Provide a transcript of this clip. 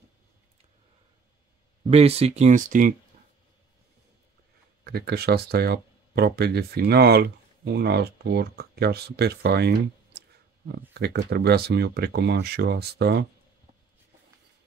Basic Instinct. Cred că și asta e aproape de final. Un artwork chiar super fain. Cred că trebuia să-mi o precomand și eu asta.